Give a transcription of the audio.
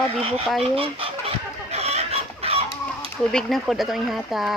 Bibo kayo. Tubig na pod atong ihatag.